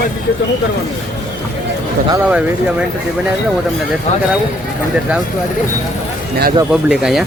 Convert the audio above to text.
તો ચાલો હવે વિડીયો એન્ડ સુધી બનાવી, હું તમને દર્શન કરાવું. અંદર જાઉં છું આગળ. ને આ જો પબ્લિક અહીંયા.